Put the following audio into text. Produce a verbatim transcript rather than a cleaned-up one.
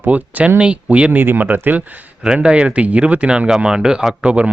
சென்னை உயர்நீதிமன்றத்தில் ரெண்டாயிரத்தி இருபத்தி நான்காம் ஆண்டு அக்டோபர்.